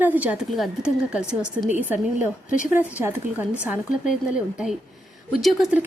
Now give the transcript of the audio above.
రాశి జాతకులకు అద్భుతంగా కలిసి వస్తుంది. ఈ సమయంలో వృషభ రాశి జాతకులకు అన్ని సానుకూల ప్రయత్నాలే ఉంటాయి. ఉద్యోగస్తులకు.